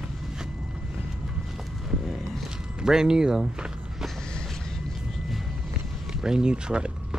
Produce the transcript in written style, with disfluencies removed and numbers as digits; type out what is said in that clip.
Yeah. Brand new though. Brand new truck.